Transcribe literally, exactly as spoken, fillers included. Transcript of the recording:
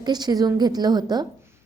शिजवून घेतलं होतं.